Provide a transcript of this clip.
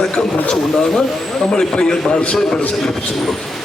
തുടക്കം കുറിച്ചുകൊണ്ടാണ് നമ്മളിപ്പോൾ ഈ മാർച്ച് ഇവിടെ സംഘടിപ്പിച്ചുള്ളത്.